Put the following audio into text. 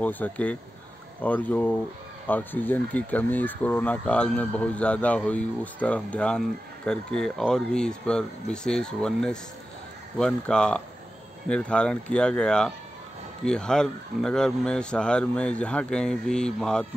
हो सके। और जो ऑक्सीजन की कमी इस कोरोना काल में बहुत ज़्यादा हुई, उस तरफ ध्यान करके और भी इस पर विशेष वननेस वन का निर्धारण किया गया कि हर नगर में, शहर में, जहाँ कहीं भी महात्मा।